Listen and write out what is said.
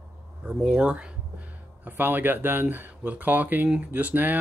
Or more. I finally got done with caulking just now.